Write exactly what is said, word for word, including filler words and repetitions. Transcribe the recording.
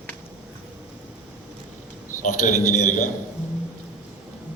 Software ఇంజనీర్గా.